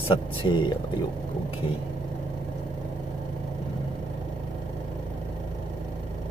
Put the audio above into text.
塞車啊！哎喲，OK。